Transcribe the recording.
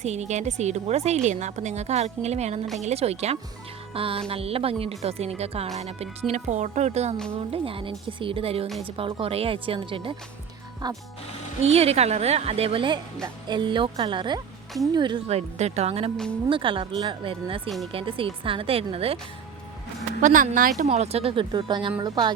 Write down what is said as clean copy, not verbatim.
സീനിക്കാന്റെ സീഡും കൂടെ സെയിൽ ചെയ്യുന്നത്. അപ്പോൾ നിങ്ങൾക്ക് ആർക്കെങ്കിലും വേണമെന്നുണ്ടെങ്കിൽ ചോദിക്കാം. നല്ല ഭംഗിയുണ്ട് കേട്ടോ സീനിക്ക കാണാൻ. അപ്പോൾ എനിക്കിങ്ങനെ ഫോട്ടോ ഇട്ട് തന്നതുകൊണ്ട് എനിക്ക് സീഡ് തരുമോ എന്ന് ചോദിച്ചപ്പോൾ അവൾ കുറേ അയച്ചു തന്നിട്ടുണ്ട്. ഈ ഒരു കളറ്, അതേപോലെ യെല്ലോ കളറ്, പിന്നെ ഒരു റെഡ് കേട്ടോ. അങ്ങനെ 3 കളറിൽ വരുന്ന സീനിക്കാന്റെ സീഡ്സാണ് തരുന്നത്. അപ്പോൾ നന്നായിട്ട് മുളച്ചൊക്കെ കിട്ടും കേട്ടോ. നമ്മൾ.